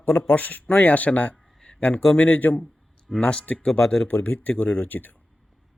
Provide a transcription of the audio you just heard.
কোনো প্রশ্নই আসে না, কারণ কমিউনিজম নাস্তিক্যবাদের উপর ভিত্তি করে রচিত।